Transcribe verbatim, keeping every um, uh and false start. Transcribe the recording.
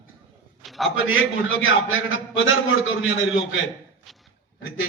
आपण एक म्हटलो की आपल्याकडे पदरमोड करून येणारी लोक आहेत आणि.